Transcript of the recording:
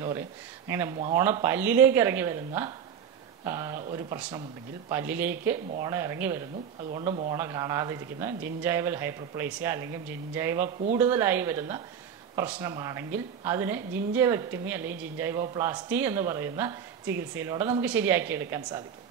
പറയും. അങ്ങനെ മോണ പല്ലിലേക്ക് ഇറങ്ങി വരുന്ന ഒരു പ്രശ്നമുണ്ടെങ്കിൽ പല്ലിലേക്ക് മോണ ഇറങ്ങി വരുന്നു, അതുകൊണ്ട് മോണ കാണാതിരിക്കുന്ന ജിഞ്ചൈവൽ ഹൈപ്പർപ്ലേസിയ അല്ലെങ്കിൽ ജിഞ്ചൈവ കൂടുതലായി വരുന്ന പ്രശ്നമാണെങ്കിൽ അതിന് ജിഞ്ചൈവെക്ടമി അല്ലെങ്കിൽ ജിഞ്ചൈവോപ്ലാസ്റ്റി എന്ന് പറയുന്ന ചികിത്സയിലൂടെ നമുക്ക് ശരിയാക്കിയെടുക്കാൻ സാധിക്കും.